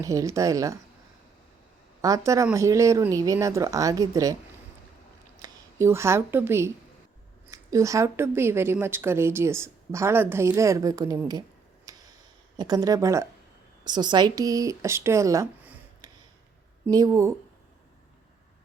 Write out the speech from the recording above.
ಹೇಳ್ತಾ ಇಲ್ಲ. ಆ ಥರ ಮಹಿಳೆಯರು ನೀವೇನಾದರೂ ಆಗಿದ್ದರೆ, you have to be very much courageous. ಬಹಳ ಧೈರ್ಯ ಇರಬೇಕು ನಿಮಗೆ. ಯಾಕಂದರೆ ಬಹಳ ಸೊಸೈಟಿ ಅಷ್ಟೇ ಅಲ್ಲ, ನೀವು.